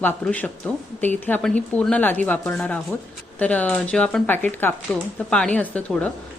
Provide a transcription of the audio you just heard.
वापरू शकतो. ते इथे आपण ही पूर्ण लादी वापरणार आहोत. तर जेव्हा आपण पॅकेट कापतो तर पाणी असतं थोडं.